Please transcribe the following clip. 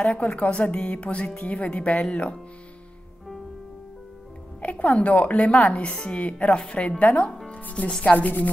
A qualcosa di positivo e di bello. E quando le mani si raffreddano, le scaldi di